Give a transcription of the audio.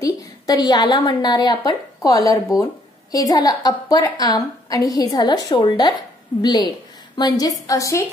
तर याला म्हणणारे आपण कॉलर बोन. हे झालं अप्पर आर्म आणि हे झालं शोल्डर ब्लेड. म्हणजेच असे.